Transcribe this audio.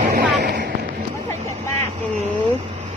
ทุกวัน ไม่ค่อยเผ็ดมาก อืม